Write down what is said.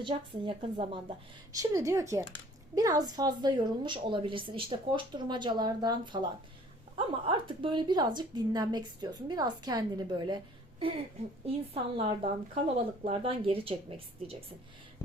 Yakın zamanda. Şimdi diyor ki biraz fazla yorulmuş olabilirsin. İşte koşturmacalardan falan. Ama artık böyle birazcık dinlenmek istiyorsun. Biraz kendini böyle insanlardan, kalabalıklardan geri çekmek isteyeceksin.